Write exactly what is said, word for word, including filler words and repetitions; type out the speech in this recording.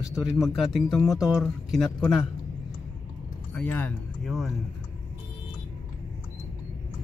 Gusto rin mag-cutting tong motor, kinat ko na. Ayan, yun.